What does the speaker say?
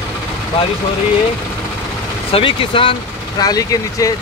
बारिश हो रही है, सभी किसान ट्राली के नीचे।